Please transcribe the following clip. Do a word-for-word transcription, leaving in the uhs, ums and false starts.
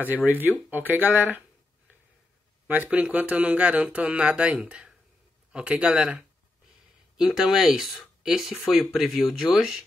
Fazer review, ok, galera? Mas por enquanto eu não garanto nada ainda. Ok, galera? Então é isso. Esse foi o preview de hoje.